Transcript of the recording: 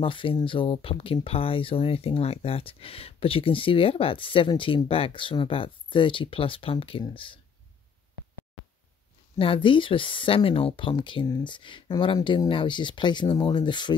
Muffins or pumpkin pies or anything like that. But you can see we had about 17 bags from about 30 plus pumpkins. Now these were Seminole pumpkins, and what I'm doing now is just placing them all in the